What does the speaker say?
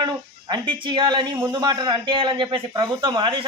అంటించేయాలని, ముందు మాటను అంటేయాలని చెప్పేసి ప్రభుత్వం ఆదేశాలు.